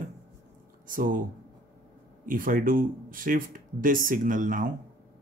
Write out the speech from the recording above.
So if I do shift this signal now,